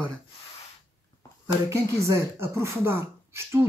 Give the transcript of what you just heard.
Para quem quiser aprofundar estudo.